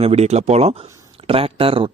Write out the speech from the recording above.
வீடியோக்குள்ள போகலாம். டிராக்டர்.